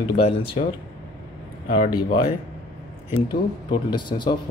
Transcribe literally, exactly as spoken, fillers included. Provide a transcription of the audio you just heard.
To balance your R D Y into total distance of.